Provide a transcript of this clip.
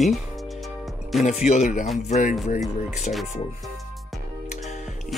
And a few other that I'm very, very, very excited for.